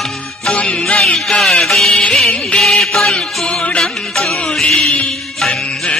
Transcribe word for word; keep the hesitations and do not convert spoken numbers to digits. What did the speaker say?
പുന്നൽ കതിരിന്റെ പൊൽക്കൂടം ചൂടി.